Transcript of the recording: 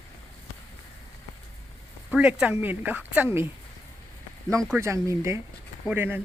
블랙 장미, 그러니까 흑장미, 넝쿨 장미인데 올해는.